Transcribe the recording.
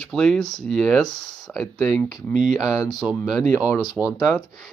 Please? Yes, I think me and so many artists want that.